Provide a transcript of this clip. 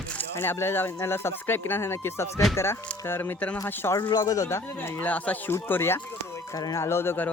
आणि आपल्या चॅनलला सबस्क्राईब केला नाही, नक्की सबस्क्राईब करा. तर मित्रांनो, हा शॉर्ट ब्लॉगच होता, म्हटलं असा शूट करूया, कारण आलो होतो.